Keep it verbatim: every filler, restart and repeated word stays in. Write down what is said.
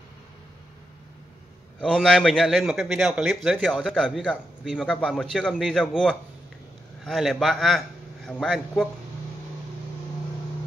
Hôm nay mình lại lên một cái video clip giới thiệu tất cả quý vị và các bạn một chiếc âm ly Jaguar hai không ba A hàng mã Hàn Quốc.